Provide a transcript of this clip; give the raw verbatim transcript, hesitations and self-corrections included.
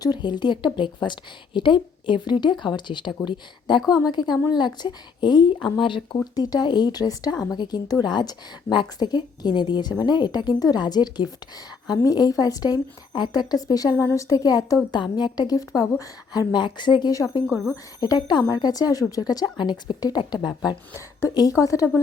Healthy একটা breakfast, এটাই everyday খাওয়ার চেষ্টা করি। দেখো আমাকে কেমন লাগছে। এই আমার কুর্তিটা, এই ড্রেসটা আমাকে কিন্তু রাজ ম্যাক্স থেকে কিনে দিয়েছে, মানে এটা কিন্তু রাজের গিফট। আমি এই ফার্স্ট টাইম এত একটা স্পেশাল মানুষ থেকে এত দামি একটা গিফট পাবো আর ম্যাক্সে গিয়ে শপিং করবো, এটা একটা আমার কাছে আর সূর্যের কাছে আনএক্সপেক্টেড একটা ব্যাপার। তো এই কথাটা বলে।